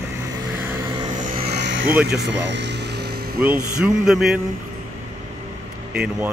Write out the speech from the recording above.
We'll wait just a while. We'll zoom them in. In one.